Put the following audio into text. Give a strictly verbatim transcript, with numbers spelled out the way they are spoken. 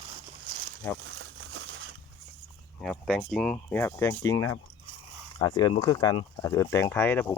ครับ นี่ครับแตงจริงนี่ครับแตงจริงนะครับ อาจจะเอินบ่คือกันอาจจะเอินแตงไทยแต่ผม